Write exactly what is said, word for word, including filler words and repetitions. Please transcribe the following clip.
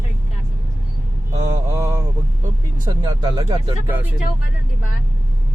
Third cousin. Oo, pag, pag pinsan nga talaga, Kasi sa third cousin. probinsya ko ganun, di ba?